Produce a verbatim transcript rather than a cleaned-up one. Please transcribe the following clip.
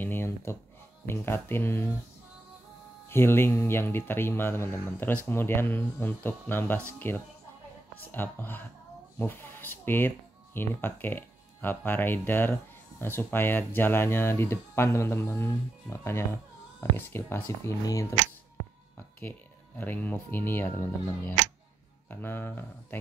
Ini untuk ningkatin healing yang diterima teman-teman. Terus kemudian untuk nambah skill apa move speed ini pakai Alpha Rider, nah, supaya jalannya di depan teman-teman, makanya pakai skill pasif ini, terus pakai ring move ini ya teman-teman ya, karena tank.